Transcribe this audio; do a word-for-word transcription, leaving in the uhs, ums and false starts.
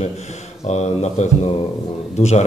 Na pewno duża.